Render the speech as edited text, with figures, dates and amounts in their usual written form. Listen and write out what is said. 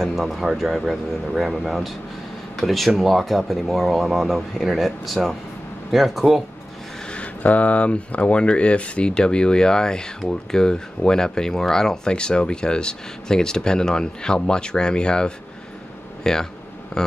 On the hard drive rather than the RAM amount, but it shouldn't lock up anymore while I'm on the internet. So yeah, cool. I wonder if the WEI went up anymore. I don't think so, because I think it's dependent on how much RAM you have. Yeah.